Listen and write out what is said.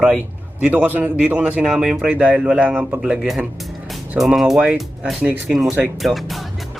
Fry. Dito ko na sinama yung fry dahil wala nga paglagyan. So mga white snakeskin mosaic to.